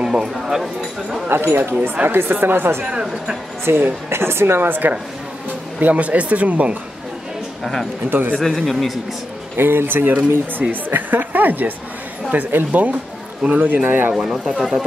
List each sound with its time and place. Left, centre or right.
0.0 s a sound: centre
0.3 s speech: centre
1.3 s speech: right
2.0 s speech: right
2.8 s speech: right
3.6 s speech: right
5.8 s speech: right
7.6 s speech: centre
8.1 s speech: right
8.6 s speech: centre
9.6 s a woman's voice: right
14.1 s speech: centre